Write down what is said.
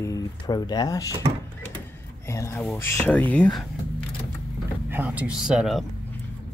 The ProDash, and I will show you how to set up.